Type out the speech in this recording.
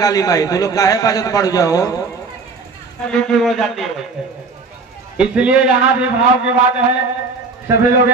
काली माई, तू लोग काहे बाजत पड़ जाओ? लीकी हो जाती है, इसलिए यहाँ भी भाव की बात है। सभी लोग।